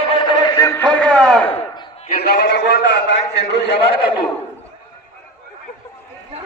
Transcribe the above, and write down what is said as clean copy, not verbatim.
केसाबाला गोंधळ आता शेंद्रू शबार का तू?